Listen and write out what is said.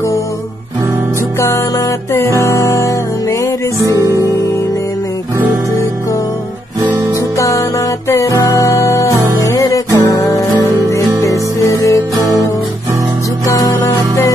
को झुकाना तेरा, मेरे सीने में खुद को झुकाना तेरा, मेरे कंधे पे सिर को झुकाना तेरा।